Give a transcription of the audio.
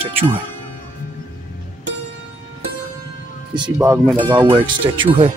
Statue है, इसी बाग में लगा हुआ एक स्टैचू है।